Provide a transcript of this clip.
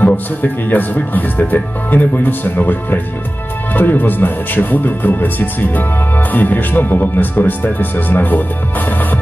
Бо все-таки я звик їздити і не боюся нових країв. Хто його знає, чи буде вдруге в Сицилії, і грішно було б не скористатися з нагоди.